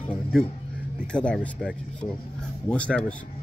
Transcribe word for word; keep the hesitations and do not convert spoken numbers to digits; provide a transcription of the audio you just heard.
Gonna do because I respect you. So once that res-